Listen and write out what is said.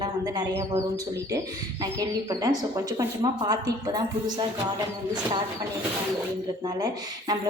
வந்து நிறையா வரும்னு சொல்லிட்டு நான் கேள்விப்பட்டேன். ஸோ கொஞ்சம் கொஞ்சமாக பார்த்து இப்போ தான் புதுசாக கார்டன் வந்து ஸ்டார்ட் பண்ணியிருக்கேன் அப்படின்றதுனால நம்மள.